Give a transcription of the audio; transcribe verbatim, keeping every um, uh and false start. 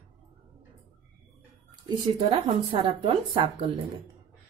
इसी तरह हम सारा प्रॉन साफ कर लेंगे।